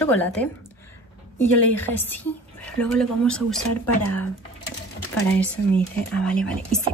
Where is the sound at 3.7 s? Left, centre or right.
Left.